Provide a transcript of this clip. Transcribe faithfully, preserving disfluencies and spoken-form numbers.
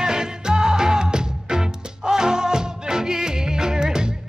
Of the year.